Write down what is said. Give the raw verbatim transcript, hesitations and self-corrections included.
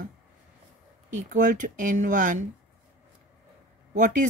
Equal to N one. What is